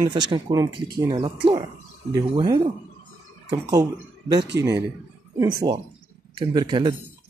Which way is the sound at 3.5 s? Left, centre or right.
Centre.